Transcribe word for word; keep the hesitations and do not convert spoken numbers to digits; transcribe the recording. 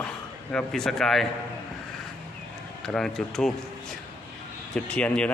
ครับพี่สกาย กำลังจุดธูป จุดเทียนอยู่นะ